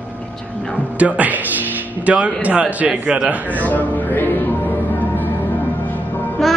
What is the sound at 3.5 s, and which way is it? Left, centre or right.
Speech, left.